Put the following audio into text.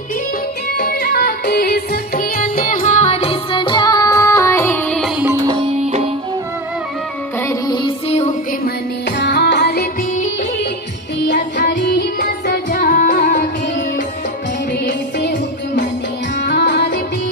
के सखियन हार सजाए, करे शिव के मन आरती दिया थारी में सजा के, करे शिव के मन आरती।